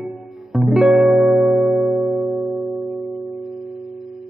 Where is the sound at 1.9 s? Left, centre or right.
Right.